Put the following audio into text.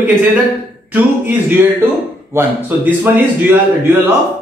We can say that 2 is dual to 1. So this one is dual of